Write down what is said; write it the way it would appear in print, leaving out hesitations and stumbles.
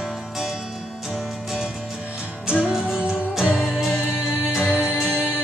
Go.